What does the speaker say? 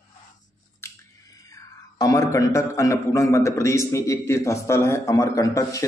अमरकंटक अन्नपूर्णा मध्य प्रदेश में एक तीर्थ स्थल है। अमरकंटक।